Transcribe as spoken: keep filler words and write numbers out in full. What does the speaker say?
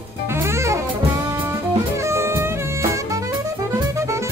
(no speech)